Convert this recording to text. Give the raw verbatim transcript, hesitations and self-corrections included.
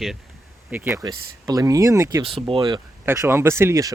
Якихось племінників з собою, так що вам веселіше.